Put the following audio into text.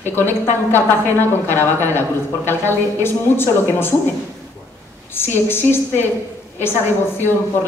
Que conectan Cartagena con Caravaca de la Cruz, porque, alcalde, es mucho lo que nos une. Si existe esa devoción por